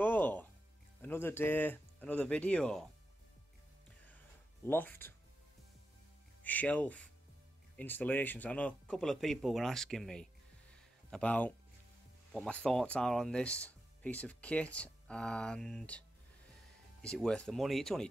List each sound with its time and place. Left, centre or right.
0.0 s music: centre
1.0 s speech: centre
4.6 s speech: centre
6.4 s speech: centre
17.0 s speech: centre